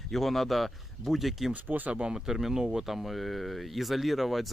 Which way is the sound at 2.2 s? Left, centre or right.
Centre.